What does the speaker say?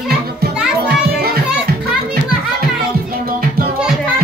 That's why you can't copy whatever I do. You can't.